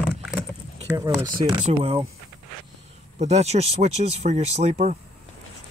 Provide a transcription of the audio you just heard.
Can't really see it too well. But that's your switches for your sleeper.